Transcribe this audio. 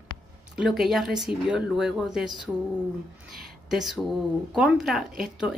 Lo que ella recibió luego de su compra. Esto.